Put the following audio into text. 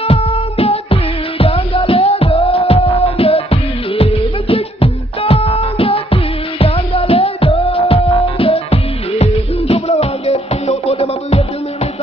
Don't get me, don't get me. Me sing, don't get me, don't get me. Don't get me out, but them have to wait till me reach.